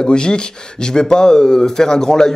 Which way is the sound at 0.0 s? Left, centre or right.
Left.